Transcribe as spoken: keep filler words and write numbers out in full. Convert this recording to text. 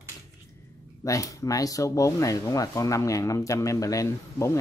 Đây, máy số bốn này cũng là con năm nghìn năm trăm Emblem bốn.